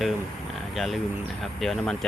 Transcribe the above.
อย่าลืมนะครับ เดี๋ยวน้ำมันจะ